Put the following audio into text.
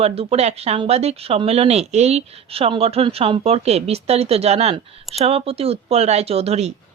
দুপুরে এক সাংবাদিক সম্মেলনে এই সংগঠন সম্পর্কে বিস্তারিত জানান সভাপতি উৎপল রায় চৌধুরী।